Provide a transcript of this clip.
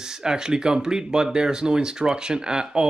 Actually complete, but there's no instruction at all.